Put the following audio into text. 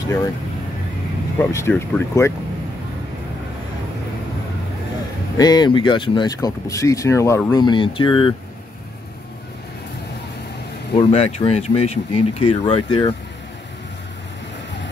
Steering. Probably steers pretty quick. And we got some nice comfortable seats in here, a lot of room in the interior. Automatic transmission with the indicator right there.